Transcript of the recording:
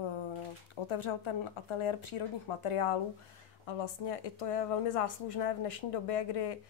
otevřel ten ateliér přírodních materiálů a vlastně i to je velmi záslužné v dnešní době, kdy